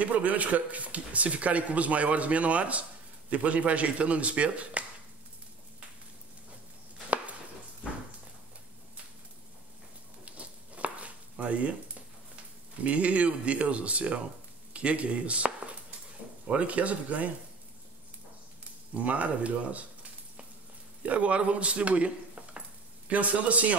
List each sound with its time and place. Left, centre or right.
0.0 s a man's voice: right
10.2 s a sound: right
12.8 s a man's voice: right
18.9 s a man's voice: right
21.0 s a man's voice: right